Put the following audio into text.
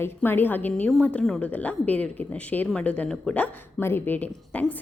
Like ಮಾಡಿ. ಹಾಗೆ ನೀವು ಮಾತ್ರ ನೋಡೋದಲ್ಲ, ಬೇರೆಯವ್ರಿಗೆ ಇದನ್ನ ಶೇರ್ ಮಾಡೋದನ್ನು ಕೂಡ ಮರಿಬೇಡಿ. Thanks.